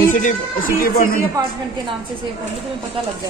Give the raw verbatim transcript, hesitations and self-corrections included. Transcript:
City city apartment. Apartment के नाम से सेव कर लो, तुम्हें पता लग जाएगा।